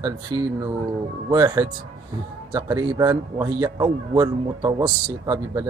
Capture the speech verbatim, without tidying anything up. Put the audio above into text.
ألفين وواحد تقريبا، وهي أول متوسطة ببلد.